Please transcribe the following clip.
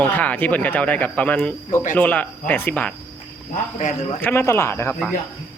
ของท่าที่เพิ่นกระเจ้าได้กับประมาณโลละ 80 บาท 8 หรือ ขั้นมาตลาดนะครับป๋า